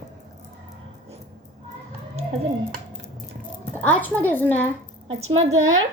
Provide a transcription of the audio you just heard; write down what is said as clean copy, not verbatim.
Hazır mı? Açma gözünü. Açmadım.